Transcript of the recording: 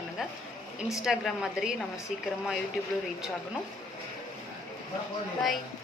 பண்ணுங்கள். இன்ஸ்டாகிராம் மாதிரி நம்ம சீக்கிரமாக யூடியூப்லையும் ரீச் ஆகணும். பை.